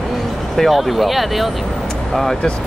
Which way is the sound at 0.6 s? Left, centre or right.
Centre.